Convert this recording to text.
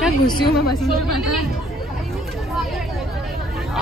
क्या घुसी हूँ मैं बस, मुझे पता है।